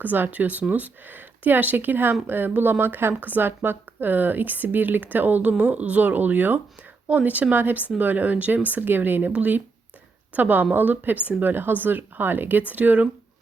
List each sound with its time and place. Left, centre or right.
0.0 s speech: right